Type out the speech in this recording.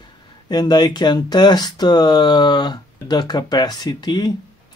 And I can test the capacity.